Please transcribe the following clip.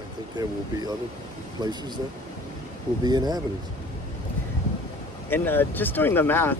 I think there will be other places that will be inhabited. And just doing the math,